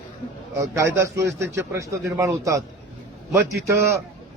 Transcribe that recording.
कायदा सुव्यवस्थेचे प्रश्न निर्माण होतात, मग तिथं.